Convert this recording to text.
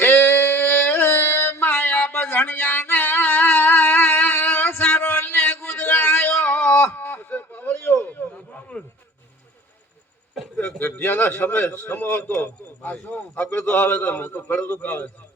એ માયા બઝણિયાના સારોલને ગુદરાયો. પાવળિયો ગઢિયાના સમય સમો હતો, આગળ તો આવે તો મોટો પડદો આવે.